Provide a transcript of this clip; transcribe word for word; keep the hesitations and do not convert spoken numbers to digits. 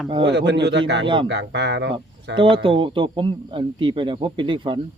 โอ้ยก็เพิ่นอยู่แตะกลาง ยาม กลางป่าเนาะ ครับ แต่ว่าตัวตัวผมอันตีไปเนี่ยผมเป็นเลขฝัน